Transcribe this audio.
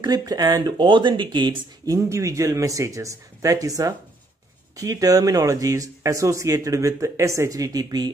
Encrypt and authenticates individual messages. That is a key terminologies associated with SHTTP